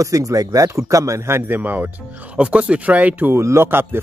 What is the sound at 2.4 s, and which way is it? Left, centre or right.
Speech, centre.